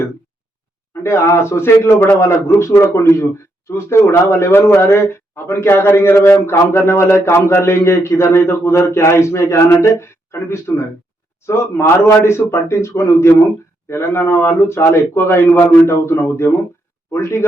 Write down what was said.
అంటే ఆ సొసైటీలో కూడా వాళ్ళ గ్రూప్స్ కూడా కొన్ని చూస్తే కూడా వాళ్ళు ఎవరు కూడా అరే अपन क्या करेंगे रे भाई, हम काम करने वाले हैं, काम कर लेंगे, किधर नहीं तो उधर, क्या इसमें क्या అని అంటే కనిపిస్తున్నది. సో మార్వాడీస్ పట్టించుకోని ఉద్యమం, తెలంగాణ వాళ్ళు చాలా ఎక్కువగా ఇన్వాల్వ్మెంట్ అవుతున్న ఉద్యమం పొలిటికల్.